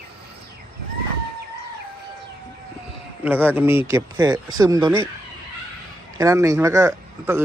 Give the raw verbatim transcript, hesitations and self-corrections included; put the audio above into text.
แล้วก็จะมีเก็บแค่ซึมตรงนี้ แค่นั้นเองแล้วก็ตัวอื่น